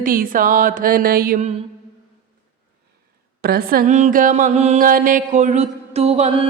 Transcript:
സാധനയും. പ്രസംഗമങ്ങനെ കൊഴുത്തു.